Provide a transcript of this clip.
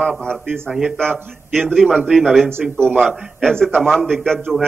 भारती सहित केंद्रीय मंत्री नरेंद्र सिंह तोमर, ऐसे तमाम दिग्गज जो है।